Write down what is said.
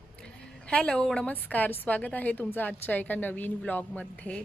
Hello, नमस्कार, स्वागत आहे तुमचं आजच्या एका नवीन व्लॉगमध्ये.